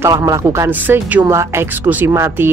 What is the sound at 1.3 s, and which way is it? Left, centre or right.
Speech, right.